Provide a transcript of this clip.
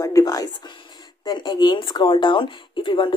Device. Then again scroll down. If you want to